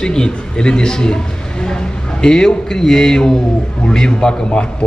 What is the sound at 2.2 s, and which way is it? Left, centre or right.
A man's voice, centre.